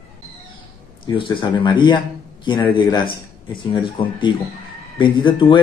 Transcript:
Dios te salve María, llena eres de gracia, el Señor es contigo. Bendita tú